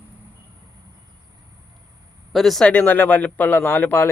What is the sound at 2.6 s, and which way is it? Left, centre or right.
Speech, centre.